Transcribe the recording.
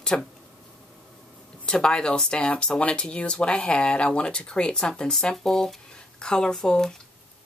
to buy those stamps. I wanted to use what I had. I wanted to create something simple, colorful.